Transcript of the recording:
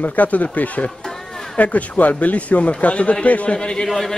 Mercato del pesce. Eccoci qua, il bellissimo mercato del pesce.